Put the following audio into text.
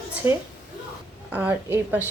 আর এই পাশে।